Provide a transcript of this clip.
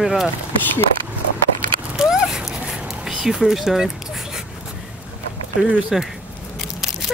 Caméra, fais chier. Qu'est-ce qu'il fait le singe? Salut le singe.